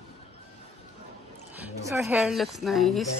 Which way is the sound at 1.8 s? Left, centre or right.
Centre.